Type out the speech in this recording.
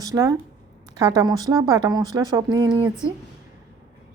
মশলা, খাটা মশলা, বাটা মশলা সব নিয়ে নিয়েছি।